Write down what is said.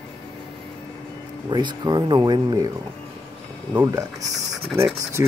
Race car and a windmill. No dice. Next to